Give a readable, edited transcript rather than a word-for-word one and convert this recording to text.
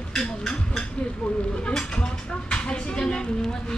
어떻게 먹는? 어떻게 먹는 건데? 같이 저녁 먹는.